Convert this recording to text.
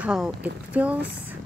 How it feels.